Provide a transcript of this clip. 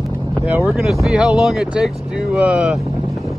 Yeah, we're gonna see how long it takes to